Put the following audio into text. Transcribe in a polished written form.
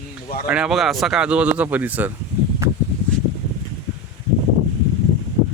आणि हा बघा असा काय आजूबाजूचा परिसर.